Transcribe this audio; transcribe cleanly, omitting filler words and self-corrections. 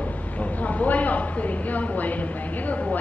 तो हम वो वाली ऑप्ट करेंगे और वो वाली लगवाएंगे अगर वो।